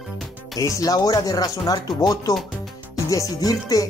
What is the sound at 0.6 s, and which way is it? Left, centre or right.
Speech, left.